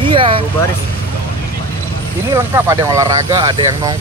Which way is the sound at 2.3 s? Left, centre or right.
Centre.